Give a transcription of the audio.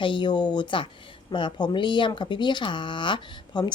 โยจ้ะมาพร้อมเลี่ยมค่ะพี่ๆขาพร้อม